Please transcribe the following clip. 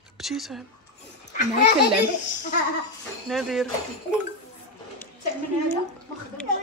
ابتسام. أنا كنلعب. نادر.